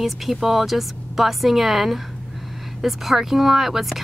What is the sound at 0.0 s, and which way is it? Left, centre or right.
A woman's voice, centre.